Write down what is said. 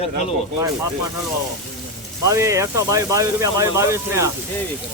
ભાઈ, માપમાં ઠલવાવો. 22, 122, 22 રૂપિયા, 22, 22 ને.